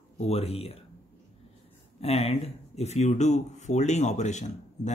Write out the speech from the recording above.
over here. And if you do folding operation,